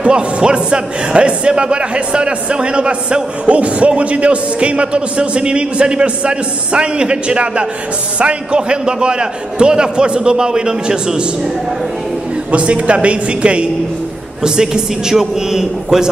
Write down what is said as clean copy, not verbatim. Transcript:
Tua força, receba agora a restauração, renovação. O fogo de Deus queima todos os seus inimigos e adversários, saem em retirada, saem correndo agora, toda a força do mal em nome de Jesus. Você que está bem, fique aí. Você que sentiu alguma coisa